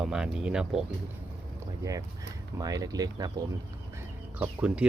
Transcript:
ประมาณนี้นะผม มาแยกไม้เล็กๆนะผม ขอบคุณที่